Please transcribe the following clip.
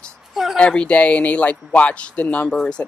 every day, and they like watch the numbers.